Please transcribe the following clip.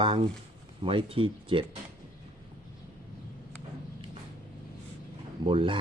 างไว้ที่ 7 บนล่